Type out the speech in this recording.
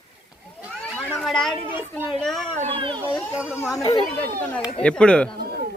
మా డాడీ తీసుకున్నాడు. అప్పుడు మన పెళ్లి కట్టుకున్నాడు. ఎప్పుడు?